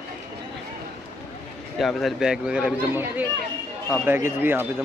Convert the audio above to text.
यहाँ पे सारे बैग वगैरह भी जमा, हाँ बैगेज भी यहाँ पे जमा।